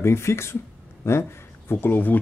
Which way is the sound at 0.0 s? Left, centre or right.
Left.